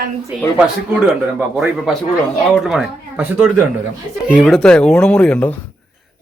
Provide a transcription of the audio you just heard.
ഒരു പശുക്കൂട് കണ്ടുവരാം. പുറകെ ഇപ്പൊ പശുക്കൂട് കാണും. ആ ഹോട്ടൽ മോനെ പശുത്തൊഴുത്ത് കണ്ടുവരാം. ഇവിടുത്തെ ഊണുമുറി കണ്ടോ?